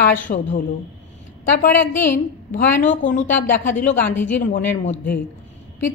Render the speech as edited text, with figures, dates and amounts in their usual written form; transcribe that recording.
শোধ হলো। তারপর একদিন ভয়ানক অনুতাপ দেখা দিল গান্ধীজির মনের মধ্যে।